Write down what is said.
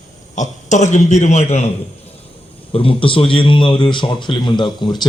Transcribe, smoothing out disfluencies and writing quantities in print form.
അത്ര ഗംഭീരമായിട്ടാണത്. ഒരു മുട്ടുസൂചിയിൽ നിന്ന് ഒരു ഷോർട്ട് ഫിലിം ഉണ്ടാക്കും, ഒരു.